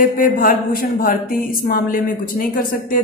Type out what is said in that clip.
पे भारत भूषण भारती इस मामले में कुछ नहीं कर सकते।